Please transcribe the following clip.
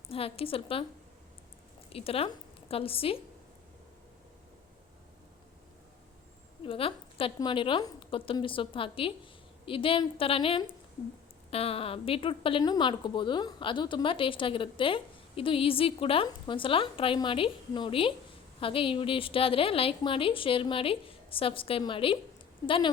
ಹಾಕಿ ಸ್ವಲ್ಪ ಈ ಥರ ಕಲಸಿ ಇವಾಗ ಕಟ್ ಮಾಡಿರೋ ಕೊತ್ತಂಬರಿ ಸೊಪ್ಪು ಹಾಕಿ ಇದೇ ಥರನೇ ಬೀಟ್ರೂಟ್ ಪಲ್ಯನೂ ಮಾಡ್ಕೋಬೋದು. ಅದು ತುಂಬ ಟೇಸ್ಟಾಗಿರುತ್ತೆ. ಇದು ಈಸಿ ಕೂಡ, ಒಂದು ಸಲ ಟ್ರೈ ಮಾಡಿ ನೋಡಿ. ಹಾಗೆ ಈ ವಿಡಿಯೋ ಇಷ್ಟ ಆದರೆ ಲೈಕ್ ಮಾಡಿ, ಶೇರ್ ಮಾಡಿ, ಸಬ್ಸ್ಕ್ರೈಬ್ ಮಾಡಿ. ಧನ್ಯವಾದ.